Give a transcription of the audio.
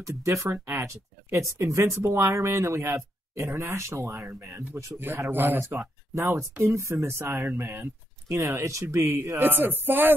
The different adjective. It's Invincible Iron Man, then we have International Iron Man, which had a run that's gone. Now it's Infamous Iron Man. You know, it should be... It's a fine